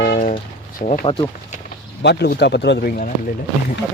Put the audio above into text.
சரி பார்த்து. பாட்டில் கொடுத்தா 10 ரூபா தருவீங்களா? இல்லை இல்லை.